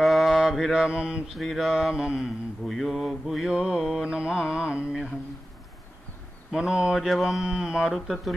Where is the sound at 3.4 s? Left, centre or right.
Centre.